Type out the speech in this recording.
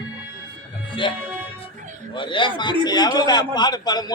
ஒரே மனுஷன் எவ்வளவு பாடு பட.